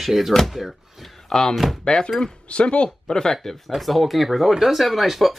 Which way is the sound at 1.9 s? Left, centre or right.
Left.